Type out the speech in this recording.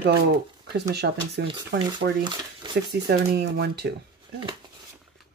Go Christmas shopping soon. It's 20, 40, 60, 70, 1, 2. Ooh.